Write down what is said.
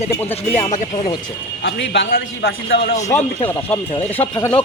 চারটে 50 মিলে আমাকে ফাঁসানো হচ্ছে। আপনি বাংলাদেশি বাসিন্দা বলে সব মিথ্যা কথা, সব মিথ্যা কথা, এটা সব ফাঁসানো।